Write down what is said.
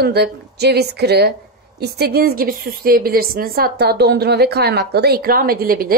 Fındık, ceviz kırığı, istediğiniz gibi süsleyebilirsiniz. Hatta dondurma ve kaymakla da ikram edilebilir.